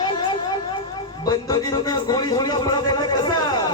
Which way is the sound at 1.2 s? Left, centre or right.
Centre.